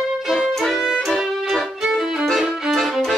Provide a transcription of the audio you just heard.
(no speech)